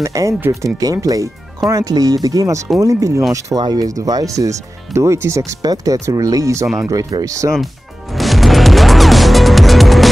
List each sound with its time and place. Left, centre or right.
0.0 s speech: right
5.6 s speech: right
8.1 s music: centre